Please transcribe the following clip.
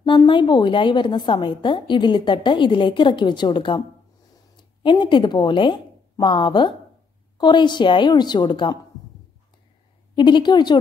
നന്നായി ബോയിലായി വരുന്ന സമയത്ത് ഇഡ്ഡലിത്തട്ട് ഇതിലേക്ക് ഇറക്കി വെച്ച് കൊടുക്കാം. എന്നിട്ടിതുപോലെ മാവ് കുറേശ്ശെയായി ഒഴിച്ചു കൊടുക്കാം. ഇഡ്ഡലിക്ക് ഒഴിച്ചു.